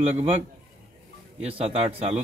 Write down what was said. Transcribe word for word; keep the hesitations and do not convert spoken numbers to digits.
लगभग ये सात आठ सालों।